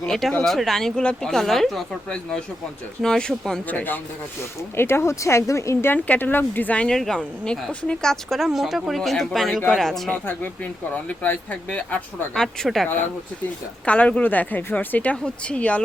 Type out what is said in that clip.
এটা হচ্ছে রানী গোলাপি colour. Offer price 950। 950। Gown দেখাচ্ছি আপু। এটা হচ্ছে একদম ইন্ডিয়ান ক্যাটালগ ডিজাইনের গাউন, নেক পোর্শনে কাজ করা, মোটা করে কিন্তু প্যানেল করা আছে। থাকবে প্রিন্ট করা। অনলি প্রাইস থাকবে 800 টাকা। 800 টাকা। কালার হচ্ছে তিনটা। কালারগুলো দেখাই ভিউয়ার্স। এটা হচ্ছে ইয়েলো।